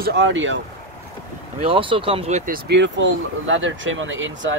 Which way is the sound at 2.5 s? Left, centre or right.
Right.